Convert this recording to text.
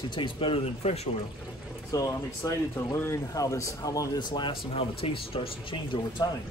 It tastes better than fresh oil. So I'm excited to learn how long this lasts and how the taste starts to change over time.